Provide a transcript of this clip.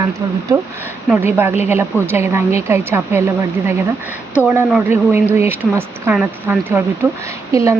ಅಂತ ಹೇಳ್ಬಿಟ್ಟು. ನೋಡ್ರಿ, ಬಾಗಿಲಿಗೆಲ್ಲ ಪೂಜೆ ಆಗ್ಯದ, ಹಂಗೆ ಕೈ ಚಾಪೆ ಎಲ್ಲ ಬಡ್ದಿದ್ದಾಗ್ಯದ. ತೋರಣ ನೋಡ್ರಿ ಹೂವಿಂದು ಎಷ್ಟು ಮಸ್ತ್ ಕಾಣತ್ತದ ಅಂತ ಹೇಳ್ಬಿಟ್ಟು. ಇಲ್ಲ.